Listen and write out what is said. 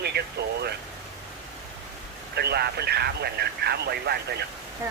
มีจักโต เพิ่นว่าเพิ่นถามกันนะถามบริวารเพิ่นน่ะ